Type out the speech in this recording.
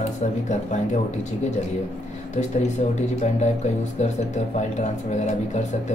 Transfer भी कर पाएंगे OTG के ज़रिए। तो इस तरीके से OTG pen drive का यूज़ कर सकते हो और फाइल ट्रांसफ़र वगैरह भी कर सकते हो।